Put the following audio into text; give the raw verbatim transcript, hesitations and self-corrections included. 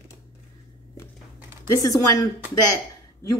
This is one that you